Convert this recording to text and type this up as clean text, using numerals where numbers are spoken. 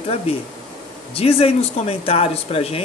B. Diz aí nos comentários pra gente.